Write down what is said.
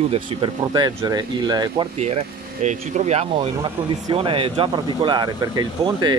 Chiudersi per proteggere il quartiere, ci troviamo in una condizione già particolare perché il ponte